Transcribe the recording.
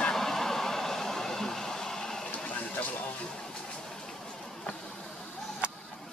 បានទៅល្អ។